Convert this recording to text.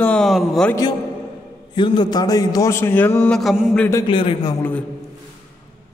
நாள் வரைக்கும் இருந்த தடை தோஷம் எல்லாம் கம்ப்ளீட்டாக கிளியர் ஆகிடுங்க உங்களுக்கு.